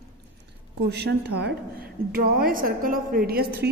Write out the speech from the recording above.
Question third, draw a circle of radius 3